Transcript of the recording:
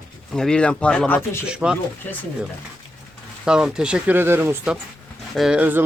Ya birden parlama, Yani ateşi tutuşma. Yok kesinlikle. Tamam, teşekkür ederim ustam. Özel.